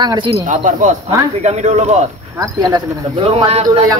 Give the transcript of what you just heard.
Di sini. Sabar, Bos. Hah? Hadapi kami dulu, Bos. Mati Anda sebenarnya. Sebelum maju dulu yang.